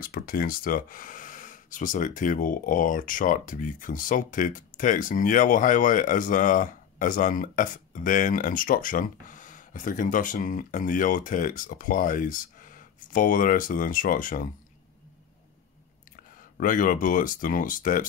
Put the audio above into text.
Pertains to a specific table or chart to be consulted. Text in yellow highlight as an if-then instruction. If the condition in the yellow text applies, follow the rest of the instruction. Regular bullets denote steps.